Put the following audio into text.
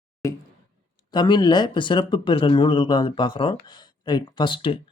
தமிழில் இப்போ சிறப்பு பெயர்கள் நூல்கள் வந்து பார்க்குறோம். Right, first.